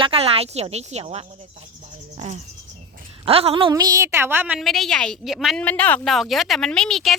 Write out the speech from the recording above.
แล้วก็ลายเขียวได้เขียวอะ ไม่ได้ตัดใบเลย เออของหนูมีแต่ว่ามันไม่ได้ใหญ่ มันออกดอกเยอะแต่มันไม่มีเก